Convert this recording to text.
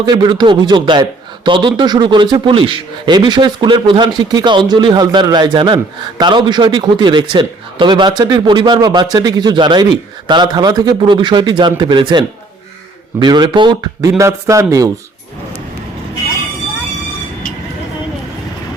বিরুদ্ধে অভিযোগ দায়ের, তদন্ত শুরু করেছে পুলিশ। এ বিষয়ে স্কুলের প্রধান শিক্ষিকা অঞ্জলি হালদার রায় জানান, তারাও বিষয়টি খতিয়ে দেখছেন। তবে বাচ্চাটির পরিবার বা বাচ্চাটি কিছু জানায়নি। তারা থানা থেকে পুরো বিষয়টি জানতে পেরেছেন। ব্যুরো রিপোর্ট, দিনরাত স্টার নিউজ।